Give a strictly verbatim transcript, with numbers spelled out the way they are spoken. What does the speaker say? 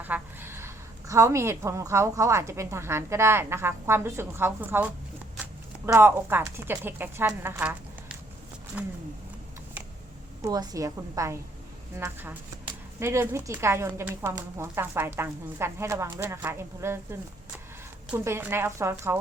นะคะ เขามีเหตุผลของเขาเขาอาจจะเป็นทหารก็ได้นะคะ ความรู้สึกของเขาคือเขา รอโอกาสที่จะ take action นะคะ อืม กลัวเสียคุณไป นะคะ ในเดือนพฤศจิกายนจะมีความหึงหวงต่างฝ่ายต่างหึงกันให้ระวังด้วยนะคะ Emperor ขึ้น คุณเป็น Knight of Swords เขา